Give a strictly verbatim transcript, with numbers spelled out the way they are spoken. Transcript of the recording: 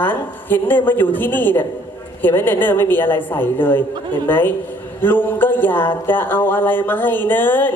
นเห็นเนยมาอยู่ที่นี่เนี่ย เห็นไหมเนี่ยเนยไม่มีอะไรใส่เลย เห็นไหมลุงก็อยากจะเอาอะไรมาให้เนย